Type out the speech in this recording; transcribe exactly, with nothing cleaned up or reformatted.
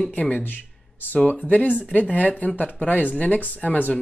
Image. So there is Red Hat Enterprise Linux Amazon.